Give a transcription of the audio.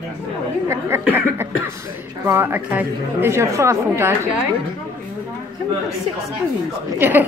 Right, okay. Here's your trifle, Dad. Can we have 6 spoons, please?